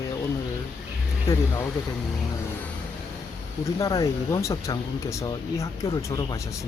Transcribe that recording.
오늘 특별히 나오게 된 이유는 우리나라의 이범석 장군께서 이 학교를 졸업하셨습니다.